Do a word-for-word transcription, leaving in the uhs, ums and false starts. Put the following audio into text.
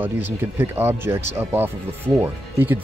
And could pick objects up off of the floor. He could